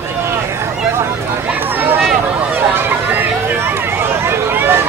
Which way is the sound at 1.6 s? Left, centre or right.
Right.